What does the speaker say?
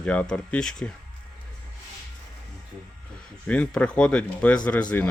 Радіатор пічки. Він приходить без резини.